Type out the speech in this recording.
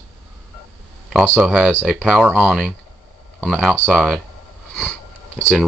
It also has a power awning on the outside. It's in